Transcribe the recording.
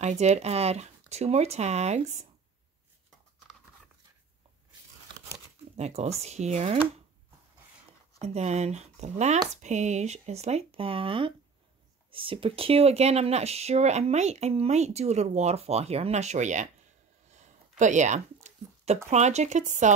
I did add two more tags. That goes here. And then the last page is like that. Super cute. Again, I'm not sure. I might do a little waterfall here. I'm not sure yet. But yeah, the project itself.